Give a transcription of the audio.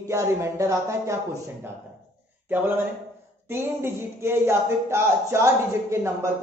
क्या रिमाइंडर आता है, क्या क्वोशेंट आता है। क्या बोला मैंने? 3 डिजिट के या फिर 4 डिजिट के नंबर।